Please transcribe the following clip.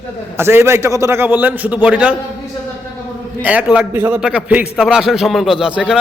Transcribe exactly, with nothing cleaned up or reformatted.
আচ্ছা, এই বাইকটা কত টাকা বললেন শুধু বডিটা? বিশ হাজার টাকা পড়বে। এক লাখ বিশ হাজার টাকা ফিক্স। তারপর আসেন, সম্মান করা যাচ্ছে এখানে।